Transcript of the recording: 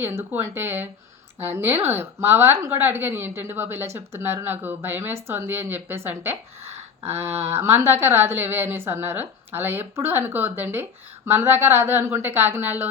ఎందుకు అంటే నేను మా వారిని కూడా అడిగాను, ఏంటండి బాబు ఇలా చెప్తున్నారు, నాకు భయమేస్తోంది అని చెప్పేసి అంటే, మన దాకా రాదులేవే అనేసి అన్నారు. అలా ఎప్పుడూ అనుకోవద్దండి. మన దాకా రాదు అనుకుంటే కాకినాడలో.